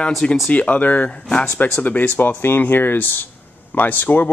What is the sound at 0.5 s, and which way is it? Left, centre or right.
A man's voice, left.